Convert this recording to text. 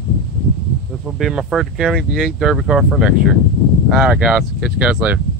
This will be my Frederick County V8 Derby car for next year. All right, guys. Catch you guys later.